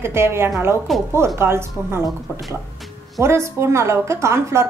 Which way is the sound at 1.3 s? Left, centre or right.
Right.